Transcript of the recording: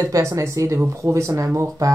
Cette personne a essayé de vous prouver son amour par